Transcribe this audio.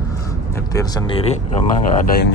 Nyetir sendiri karena nggak ada yang.